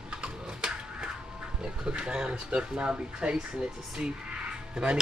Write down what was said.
It cook down and stuff, and I'll be tasting it to see if I need.